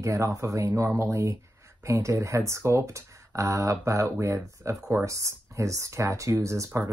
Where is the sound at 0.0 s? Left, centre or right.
Right.